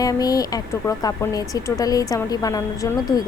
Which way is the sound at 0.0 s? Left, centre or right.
Centre.